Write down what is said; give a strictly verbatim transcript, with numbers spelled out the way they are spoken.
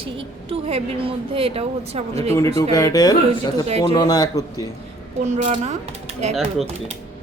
একটু হেভির মধ্যে, এটাও হচ্ছে আমাদের টোয়েন্টি টু ক্যারেটের, টোয়েন্টি টু পনেরো আনা এক রত্তি। পনেরো আনা এক এক রত্তি।